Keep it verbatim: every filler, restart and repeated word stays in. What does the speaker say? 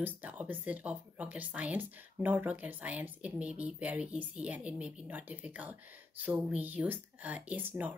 Use the opposite of rocket science, not rocket science. It may be very easy and it may be not difficult. So we use uh, is not.